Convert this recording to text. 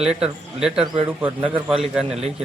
Letter pad ઉપર નગરપાલિકાને લેખિત.